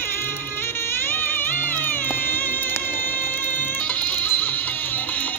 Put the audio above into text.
(no speech)